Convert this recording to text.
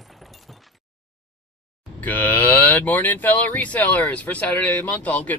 Good morning, fellow resellers. For Saturday of the month, all good